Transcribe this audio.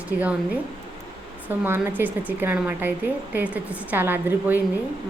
టేస్టీగా ఉంది. సో మా అన్న చేసిన చికెన్ అనమాట. అయితే టేస్ట్ వచ్చేసి చాలా అదిరిపోయింది.